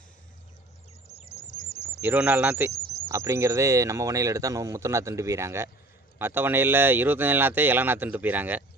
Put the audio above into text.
20 நாள் நாற்று அப்படிங்கிறது நம்ம வனையில் எடுத்தால் முத்து நாற்றுன்ட்டு போயிடறாங்க. மற்ற வனையில் 25 நாற்றே இள நாற்றுன்ட்டு போயிடறாங்க.